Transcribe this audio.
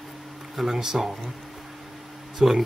กำลังสอง ส่วน